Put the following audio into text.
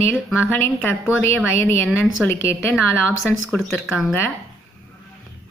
மகனின் தற்போதைய வயது என்னன்னு சொல்லி கேட்டு 4 ஆப்ஷன்ஸ் கொடுத்துருக்காங்க.